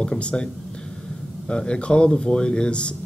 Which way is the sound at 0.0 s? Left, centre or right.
Centre.